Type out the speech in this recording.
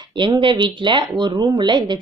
எங்கள் வீட்டில் ஒரு ரூமில் இந்த